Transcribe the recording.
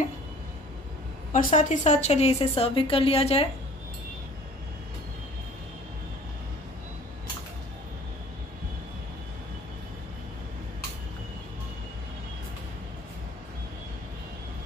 और साथ ही साथ चलिए इसे सर्व भी कर लिया जाए।